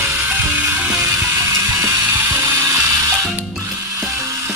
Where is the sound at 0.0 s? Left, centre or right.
Right.